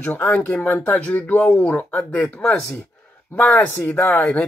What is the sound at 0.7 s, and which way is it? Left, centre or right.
Speech, left.